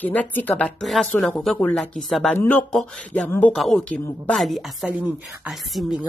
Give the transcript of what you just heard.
Ke natika batrace oyo nakoki kolakisa banoko ya mboka oyo ke mobali asali nini, asimbi nga.